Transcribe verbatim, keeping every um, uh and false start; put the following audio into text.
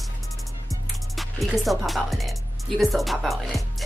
You can still pop out in it. You can still pop out in it.